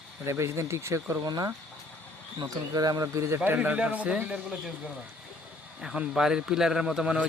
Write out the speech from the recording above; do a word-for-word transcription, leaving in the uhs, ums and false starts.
এটা বেশি দিন টিকসই করবো না। নতুন করে আমরা ব্রিজের টেন্ডার করছি। এখন বাড়ির পিলারের মতো, মানে ওই।